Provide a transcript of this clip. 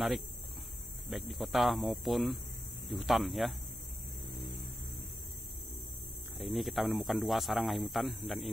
Menarik baik di kota maupun di hutan ya. Hari ini kita menemukan dua sarang ayam hutan dan ini.